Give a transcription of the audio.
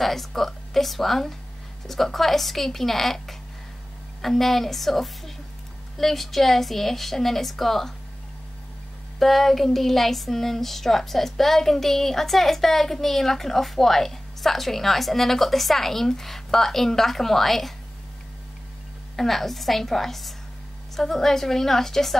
So it's got this one, so it's got quite a scoopy neck, and then it's sort of loose jersey-ish, and then it's got burgundy lace and then stripes. So it's burgundy, I'd say it's burgundy and like an off-white, so that's really nice. And then I got the same but in black and white, and that was the same price. So I thought those were really nice, just so